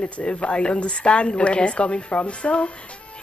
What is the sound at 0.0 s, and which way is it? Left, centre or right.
Speech, left.